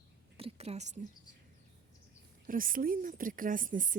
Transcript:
Прекрасна рослина, прекрасне.